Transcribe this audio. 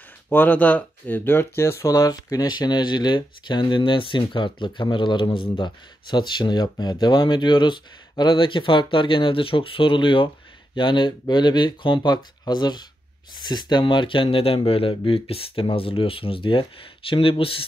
Bu arada 4G solar güneş enerjili kendinden sim kartlı kameralarımızın da satışını yapmaya devam ediyoruz. Aradaki farklar genelde çok soruluyor. Yani böyle bir kompakt hazır sistem varken neden böyle büyük bir sistem hazırlıyorsunuz diye. Şimdi bu